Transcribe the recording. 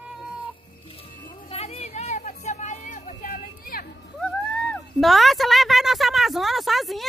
Nossa, lá vai nossa Amazônia sozinha.